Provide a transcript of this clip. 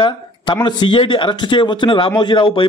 తమను CID arrest చేయవచ్చని రామోజీరావు.